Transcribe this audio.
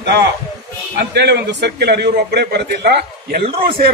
ಅಂತೇಳಿ ಒಂದು ಸರ್ಕ್ಯುಲರ್. ಇವರು ಒಬ್ಬರೇ ಬರೆದಿಲ್ಲ, ಎಲ್ಲರೂ ಸೇರ್.